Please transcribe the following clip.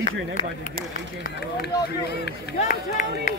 Adrian, everybody did good. Adrian, Melo, Go, Tony!